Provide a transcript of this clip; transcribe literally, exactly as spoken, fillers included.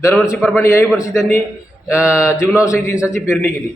दरवर्षीप्रमाणे याही वर्षी त्यांनी जीवनावश्यक जिन्साची पेरणी केली.